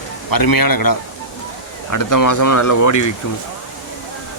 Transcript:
அருமையான கடா. அடுத்த மாதமும் நல்லா ஓடி விற்கும்.